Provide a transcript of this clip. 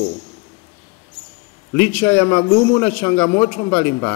Licha ya magumu na changamoto mbalimbali.